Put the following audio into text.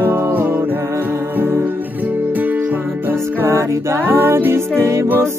Quantas claridades tem você.